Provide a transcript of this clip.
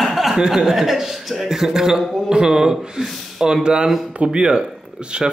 Hashtag. Und dann probier. Chef.